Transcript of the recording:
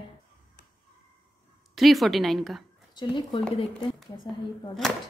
349 का। चलिए खोल के देखते हैं कैसा है ये प्रोडक्ट।